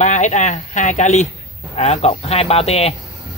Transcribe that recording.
3 SA, 2 kali, cộng 2 bao TE.